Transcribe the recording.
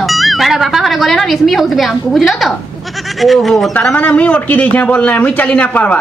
ସିଆଡ଼େ ବାପା ଘରେ ଗଲେ ନା ରେଶମି ହଉଥିବେ ଆମକୁ, ବୁଝଲ ତ? ଓହୋ, ତାର ମାନେ ମୁଇଁ ଅଟକି ଦେଇଛେଁ ବଲ ନାଇଁ, ମୁଇଁ ଚାଲି ନାଇଁ ପାରବା।